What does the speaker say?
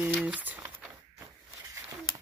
Used.